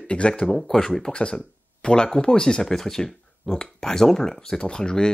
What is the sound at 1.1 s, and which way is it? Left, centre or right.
Speech, left.